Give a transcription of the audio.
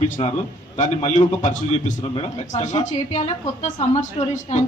ఇచ్చినారు. దాన్ని మళ్ళీ కూడా పరిశీలన చేపిస్తున్నాం మేడం. ఖచ్చితంగా. పరిశీలి చేపియాలా. కొత్త summer storage tank.